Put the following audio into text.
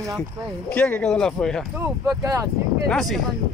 La fea. ¿Quién que quedó en la fea? Tú, porque así que Nancy.